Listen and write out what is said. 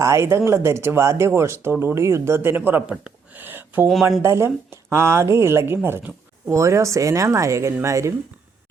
ആയുധങ്ങൾ ധരിച്ച് വാദ്യഘോഷത്തോടുകൂടി യുദ്ധത്തിന് പുറപ്പെട്ടു. ഭൂമണ്ഡലം ആകെ ഇളകി മറിഞ്ഞു. ഓരോ സേനാനായകന്മാരും.